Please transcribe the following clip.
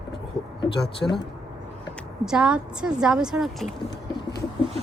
যাচ্ছে না? যাচ্ছে, যাবে ছাড়া কি?